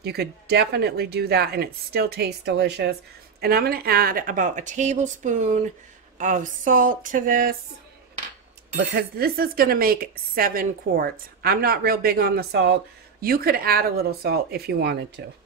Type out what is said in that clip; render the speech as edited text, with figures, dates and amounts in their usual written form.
You could definitely do that and it still tastes delicious. And I'm going to add about a tablespoon of salt to this because this is going to make 7 quarts. I'm not real big on the salt. You could add a little salt if you wanted to.